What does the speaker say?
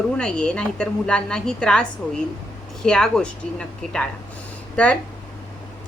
नये, नाहीतर मुलांनाही त्रास होईल, ह्या गोष्टी नक्की टाळा. तर.